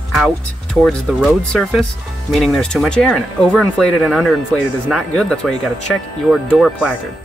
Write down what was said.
out towards the road surface, meaning there's too much air in it. Overinflated and underinflated is not good. That's why you gotta check your door placard.